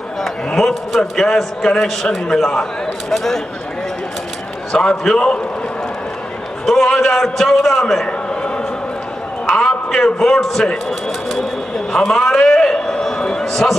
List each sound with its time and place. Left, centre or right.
0.6 s a man's voice: centre
4.7 s a man's voice: centre
6.6 s a man's voice: centre
9.5 s a sound: centre
10.7 s speech: centre
11.9 s a sound: centre